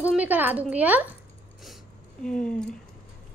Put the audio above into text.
गुम्मी करा दूंगी। हाँ।